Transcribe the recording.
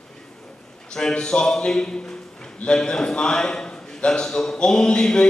Tread softly, let them fly. That's the only way.